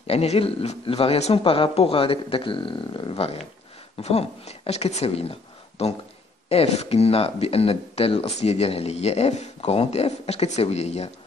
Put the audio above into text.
يعني غير ال variation par rapport هذاك داك ال variable، مفهوم؟ اش كتساوي لنا؟ Donc f، قلنا بان الدالة الأصلية ديالها اللي هي f، grand F، اش كتساوي لي؟ هي.